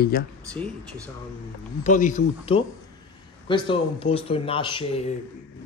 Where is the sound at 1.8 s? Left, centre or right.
Left.